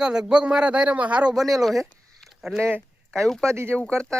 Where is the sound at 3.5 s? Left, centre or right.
Right.